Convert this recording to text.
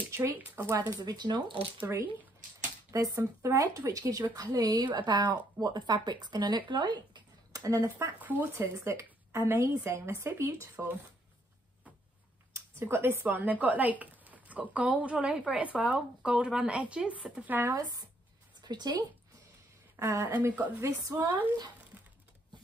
Treat, a Werther's Original, or three. There's some thread, which gives you a clue about what the fabric's going to look like. And then the fat quarters look amazing. They're so beautiful. So we've got this one. They've got like, it's got gold all over it as well. Gold around the edges of the flowers. It's pretty. And we've got this one.